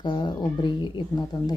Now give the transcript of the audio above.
ಒಬ್ರಿಗೆ ಇದನ್ನ ತಂದು.